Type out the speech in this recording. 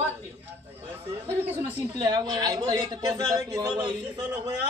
Pues sí. Pero es que es una simple agua, Ay, hasta yo te puedo invitar tu agua ahí. Si solo fue.